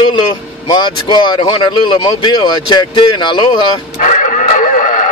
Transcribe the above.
Honolulu, Mod Squad, Honolulu Mobile, I checked in. Aloha. Aloha.